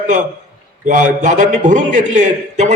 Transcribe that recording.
दादांनी भरून घेतले. त्यामुळे.